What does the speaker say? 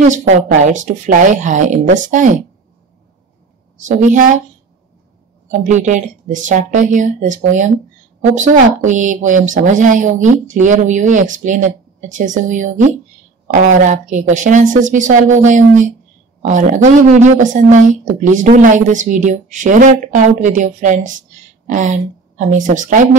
Is for kites to fly high in the sky. So we have completed this chapter here, this poem. Hope so आपको ये poem समझ आई होगी, clear हुई होगी, explain अच्छे से हुई होगी और आपके क्वेश्चन आंसर्स भी सॉल्व हो गए होंगे। और अगर ये वीडियो पसंद आई तो please do like this video, share it out with your friends and हमें सब्सक्राइब।